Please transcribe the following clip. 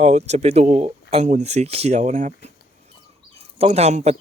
เราจะไปดูองุ่นสีเขียวนะครับ ต้องทำประ